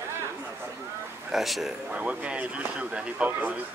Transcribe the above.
That shit. Wait, what games you shoot that he posted on YouTube?